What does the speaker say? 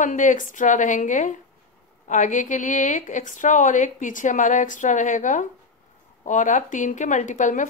फंदे एक्स्ट्रा रहेंगे, आगे के लिए एक एक्स्ट्रा और एक पीछे हमारा एक्स्ट्रा रहेगा। और आप 3 के मल्टीपल में।